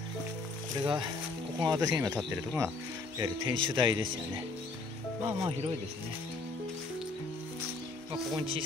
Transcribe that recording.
ここが私が今立ってるところがいわゆる天守台ですよね。まあまあ広いですね。ここに小